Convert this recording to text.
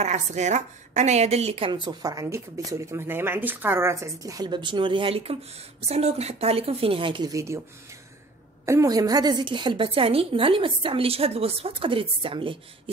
قرعه صغيرة. أنا هذا اللي كان متوفر عندي كبيته لكم هنايا، ما عنديش القارورة تاع زيت الحلبة باش نوريها لكم، بصح أنا نحطها لكم في نهاية الفيديو. المهم هذا زيت الحلبة تاني، نهار اللي ما تستعمليش هاد الوصفة تقدري تستعمليه.